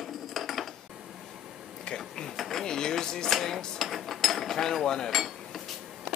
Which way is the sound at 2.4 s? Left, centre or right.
Centre.